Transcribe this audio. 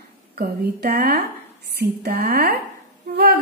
Kavita, sitar.